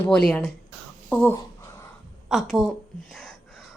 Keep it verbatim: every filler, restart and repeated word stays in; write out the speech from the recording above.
പോലെയാണ്. ഓ, അപ്പോൾ.